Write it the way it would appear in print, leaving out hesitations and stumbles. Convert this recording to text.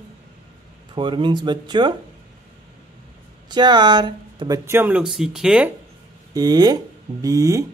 4 means बच्चों 4। तो बच्चों हम लोग सीखे A B।